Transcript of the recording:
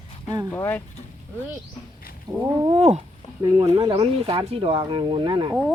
โอ้ย เฮ้ย โอ้ หนึ่งงุนมาแล้วมันมีสามสี่ดอกนะงุนนั่นน่ะ โอ้